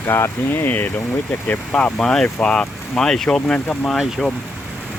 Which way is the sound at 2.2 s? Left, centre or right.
Centre.